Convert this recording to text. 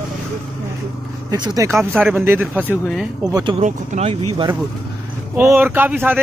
देख सकते हैं काफ़ी सारे बंदे इधर फंसे हुए हैं। और बच्चों ब्रो खतरनाक हुई बर्फ, और काफ़ी सारे।